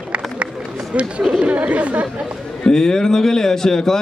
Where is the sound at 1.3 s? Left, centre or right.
Right.